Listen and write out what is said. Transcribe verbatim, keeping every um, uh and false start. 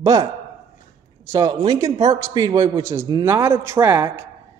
But, so at Lincoln Park Speedway, which is not a track.